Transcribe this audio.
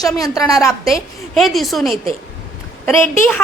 यंत्रणा राबते हे दिसून येते. रेड्डी.